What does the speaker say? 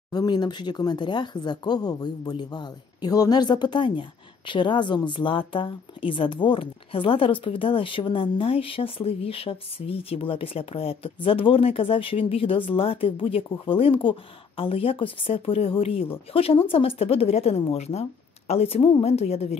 Ви мені напишіть у коментарях, за кого ви вболівали. І головне ж запитання, чи разом Злата і Задворний? Злата розповідала, що вона найщасливіша в світі була після проекту. Задворний казав, що він біг до Злати в будь-яку хвилинку, але якось все перегоріло. І хоч анонсам СТБ довіряти не можна, але цьому моменту я довіряю.